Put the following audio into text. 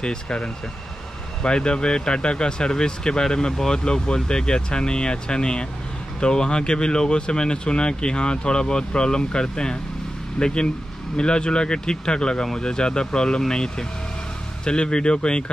इस कारण से। By the way, Tata का सर्विस के बारे में बहुत लोग बोलते हैं कि अच्छा नहीं है, अच्छा नहीं है, तो वहाँ के भी लोगों से मैंने सुना कि हाँ थोड़ा बहुत प्रॉब्लम करते हैं, लेकिन मिला जुला के ठीक ठाक लगा मुझे, ज़्यादा प्रॉब्लम नहीं थी। चलिए वीडियो को यहीं।